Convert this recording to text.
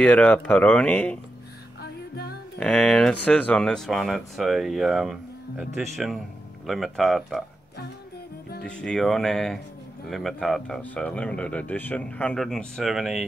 Birra Peroni, and it says on this one it's a edition limitata, edizione limitata, so limited edition, 170